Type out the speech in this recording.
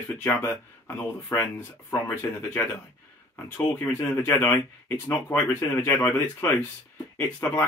With Jabba and all the friends from Return of the Jedi. And talking Return of the Jedi, it's not quite Return of the Jedi, but it's close. It's the Black